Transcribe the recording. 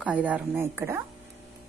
5-6 ఉన్నాయి ఇక్కడ.